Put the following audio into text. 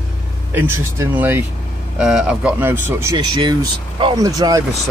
Interestingly, I've got no such issues on the driver's side.